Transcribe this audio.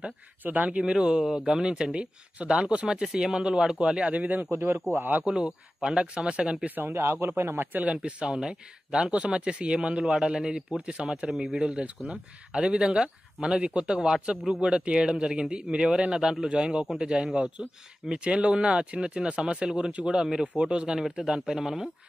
So దానికి మీరు గమనించండి. సో దానికోసం వచ్చేసి ఏ మందులు వాడుకోవాలి, అదేవిధంగా కొద్ది వరకు ఆకులు పండగ సమస్య కనిపిస్తూ ఉంది, ఆకులపైన మచ్చలు కనిపిస్తూ ఉన్నాయి, దానికోసం వచ్చేసి ఏ మందులు వాడాలనేది పూర్తి సమాచారం ఈ వీడియోలో తెలుసుకుందాం. అదేవిధంగా మనది కొత్తగా వాట్సాప్ గ్రూప్ కూడా తీయడం జరిగింది. మీరు ఎవరైనా దాంట్లో జాయిన్ కాకుంటే జాయిన్ కావచ్చు. మీ చేనులో ఉన్న చిన్న చిన్న సమస్యల గురించి కూడా మీరు ఫొటోస్ కానీ పెడితే దానిపైన మనము